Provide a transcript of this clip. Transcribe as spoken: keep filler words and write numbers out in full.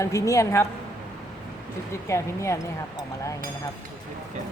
Pinion ครับ ชุดยึดแกน pinion นี่ครับออกมาแล้วอย่างเงี้ยนะครับ